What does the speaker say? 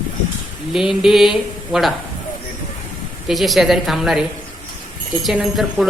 लेंडेवाडा त्याच्या शेजारी थांबणार आहे. त्याच्यानंतर पुढं.